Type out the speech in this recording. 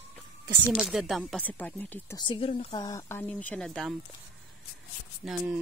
Kasi magdadump pa si partner dito. Siguro naka-anim siya na dump ng